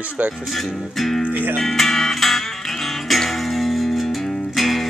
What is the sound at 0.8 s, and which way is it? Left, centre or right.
Music, centre.